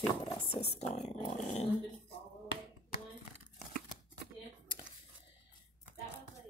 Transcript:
See what else is going on.